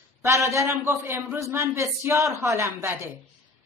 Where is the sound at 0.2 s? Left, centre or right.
Right.